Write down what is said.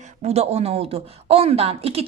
Bu da 10 oldu. 10'dan 2.